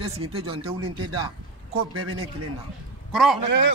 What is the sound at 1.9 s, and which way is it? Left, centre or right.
Speech, right.